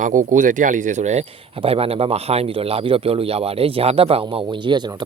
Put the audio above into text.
9 90 140ဆိုတဲ့ Viber နံပါတ်မှာ hi ပြီးတော့လာပြီးတော့ပြောလို့ရပါတယ်။ရာသက်ပန်အောင်မှဝင်ကြေးကကျွန်တော်